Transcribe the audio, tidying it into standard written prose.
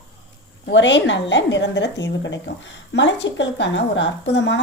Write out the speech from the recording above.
ஒரே நல்ல நிரந்தர தீர்வு கிடைக்கும். மலச்சிக்கலுக்கான ஒரு அற்புதமான